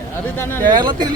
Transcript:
കേരളത്തിൽ.